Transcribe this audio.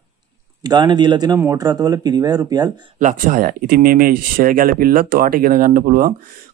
ගාන දීලා තියෙනවා මෝටර රථවල පිරිවැය රුපියල් ලක්ෂ 6යි. ඉතින් මේ ෂය ගැලපිල්ලත් ඔයාට ඉගෙන ගන්න පුළුවන්.